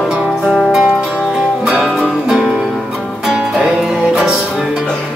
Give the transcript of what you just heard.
Men nu är det slut.